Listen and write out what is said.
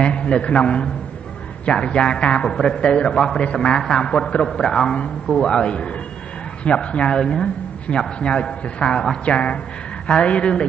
នៅក្នុងចរិយាការប្រព្រឹត្តទៅរបស់ព្រះសម្មាសម្ពុទ្ធគ្រប់ព្រះអង្គគួរឲ្យស្ញប់ស្ញើញស្ញប់ស្ញើចសរសើរអស្ចារ្យហើយរឿងដែល។